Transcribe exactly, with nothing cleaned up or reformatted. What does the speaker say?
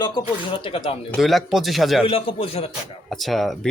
লক্ষ পঁচিশ হাজার টাকা দাম নেব। দুই লাখ পঁচিশ হাজার। দুই লক্ষ পঁচিশ হাজার টাকা। আচ্ছা।